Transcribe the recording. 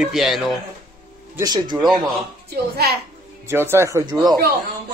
Ripieno。这是猪肉吗？韭菜。韭菜和猪肉。肉。